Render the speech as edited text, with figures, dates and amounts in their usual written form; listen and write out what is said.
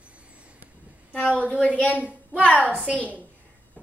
Now we'll do it again while singing.